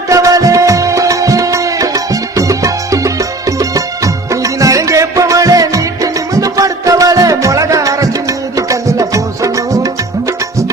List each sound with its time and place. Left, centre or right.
0.1 s music: right